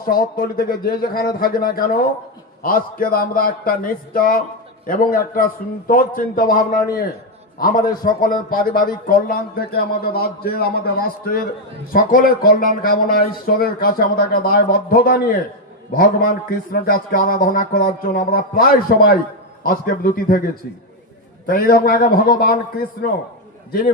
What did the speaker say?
শহরতলি থেকে যে যেখানে থাকে না কেন, আজকের আমরা একটা নিষ্ঠা এবং একটা সুন্দর চিন্তা ভাবনা নিয়ে আমাদের সকলের পারিবারিক কল্যাণ থেকে আমাদের রাজ্যের, আমাদের রাষ্ট্রের সকলের কল্যাণ কামনা, ঈশ্বরের কাছে আমাদের একটা দায়বদ্ধতা নিয়ে ভগবান কৃষ্ণকে আজকে আরাধনা করার জন্য আমরা প্রায় সবাই আজকে ব্রতী থেকেছি। তাই এরকম একটা ভগবান কৃষ্ণ যিনি